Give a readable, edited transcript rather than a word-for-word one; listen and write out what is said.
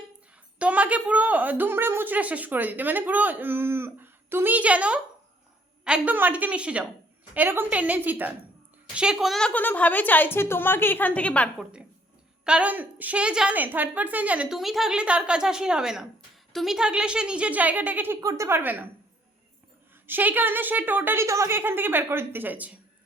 তোমাকে পুরো দুমড়ে মুচড়ে শেষ করে দিতে, মানে পুরো তুমি যেন একদম মাটিতে মিশে যাও, এরকম টেন্ডেন্সি তার। সে কোনো না কোনোভাবে চাইছে তোমাকে এখান থেকে বার করতে, কারণ সে জানে, থার্ড পার্সন জানে তুমি থাকলে তার কাজ হাসিল হবে না, তুমি থাকলে সে নিজের জায়গাটাকে ঠিক করতে পারবে না। সেই কারণে সে টোটালি তোমাকে এখান থেকে বের করে দিতে চাইছে।